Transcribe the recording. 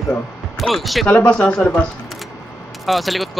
Ito. Oh, shit. Sa labas ha, sa labas. Oh, sa likod ko.